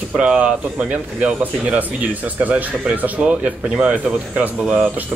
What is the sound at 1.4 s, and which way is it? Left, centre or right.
Speech, right.